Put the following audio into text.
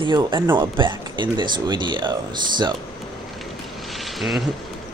You and Noah back in this video. So.